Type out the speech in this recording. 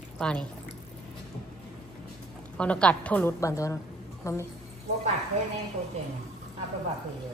પાણી. અને કાઠો લોટ બાંધવાનો મમ્મી. બહુ કાઠો નહીં પોતે, આપણે બાફી.